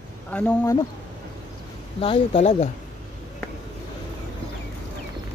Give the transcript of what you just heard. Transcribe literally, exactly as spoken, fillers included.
Anong ano? Layo talaga.